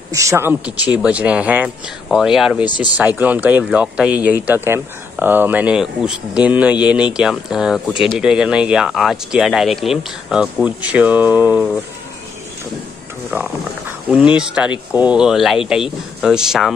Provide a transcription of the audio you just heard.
शाम के 6 बज रहे हैं और यार वैसे साइक्लोन का ये व्लॉग था, ये यही तक है। मैंने उस दिन ये नहीं किया, कुछ एडिट वगैरह नहीं किया, आज किया डायरेक्टली। कुछ 19 तारीख को लाइट आई शाम।